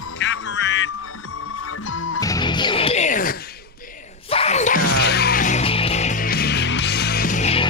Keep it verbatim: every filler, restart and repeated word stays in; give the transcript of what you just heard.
Cat parade. You've been.